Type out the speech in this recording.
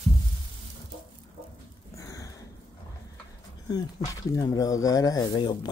Hát most úgy nem reagál rá, erre jobban.